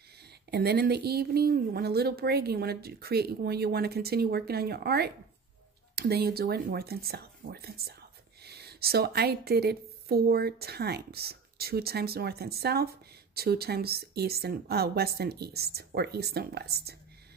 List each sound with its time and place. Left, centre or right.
0.5 s speech: right